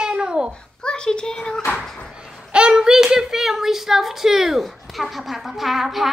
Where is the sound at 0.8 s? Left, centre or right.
Centre.